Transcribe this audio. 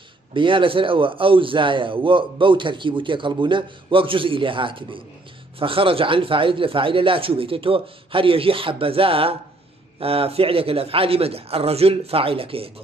بناء لەسەر ئەوە ئەو زایە بەو تەرکیب و تێکەڵبوونە وەک جزئی لێ هاتبێ. فخرج عن الفاعلة لفاعلة لا تشوبه تو هل يجي حبذا فعلك الأفعال مدح الرجل فاعلك.